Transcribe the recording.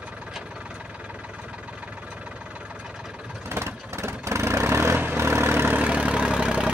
(no speech)